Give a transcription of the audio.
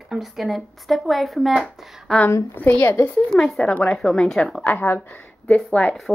I'm just gonna step away from it. So yeah, this is my setup when I film main channel. I have this light for